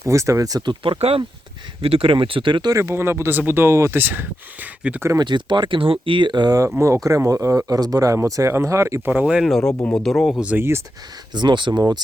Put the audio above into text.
Виставиться тут паркан, відокремить цю територію, бо вона буде забудовуватись, відокремить від паркінгу, і ми окремо розбираємо цей ангар і паралельно робимо дорогу, заїзд, зносимо оці.